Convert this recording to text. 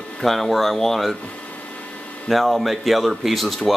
Kind of where I want it. Now I'll make the other pieces to weld.